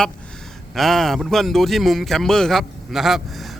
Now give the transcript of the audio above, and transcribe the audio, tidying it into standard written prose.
เพื่อนๆดูที่มุม camber ครับนะครับ